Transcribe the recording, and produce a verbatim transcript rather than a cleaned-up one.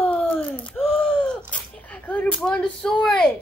I think I got a Brontosaurus.